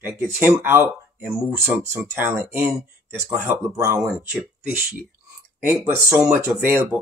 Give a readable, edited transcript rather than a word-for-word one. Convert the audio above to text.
That gets him out and moves some talent in that's going to help LeBron win a chip this year. Ain't but so much available.